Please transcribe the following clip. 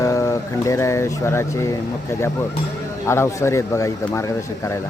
खंडेरायेश्वराचे मुख्याध्यापक आढाव सर आहेत बघा इथं मार्गदर्शन करायला.